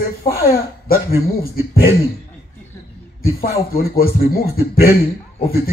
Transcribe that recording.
A fire that removes the burning. The fire of the Holy Ghost removes the burning of the thing.